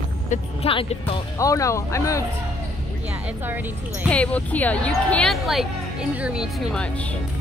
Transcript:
It's kind of difficult. Oh no, I moved. Yeah, it's already too late. Okay, well Kia, you can't injure me too much.